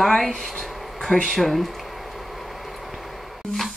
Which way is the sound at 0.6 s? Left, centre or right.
Centre.